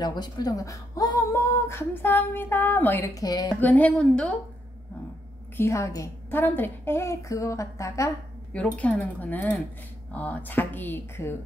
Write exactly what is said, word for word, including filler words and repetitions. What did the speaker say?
라고 싶을 정도로 어머 감사합니다 막 이렇게 작은 행운도 어, 귀하게 사람들이 에 그거 갖다가 요렇게 하는 거는 어, 자기 그.